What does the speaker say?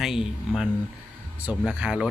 ให้มัน สมราคารถ